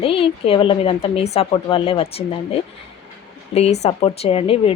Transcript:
కేవలం ఇదంతా మీ సపోర్ట్ వల్లే వచ్చిందండి. ప్లీజ్ సపోర్ట్ చేయండి.